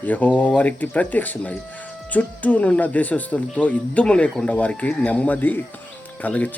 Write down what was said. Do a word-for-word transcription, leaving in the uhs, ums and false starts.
యెహోవా వారికి ప్రత్యక్షమై చుట్టూనున్న దేశస్తులతో యుద్ధము లేకుండా వారికి నెమ్మది కలుగ.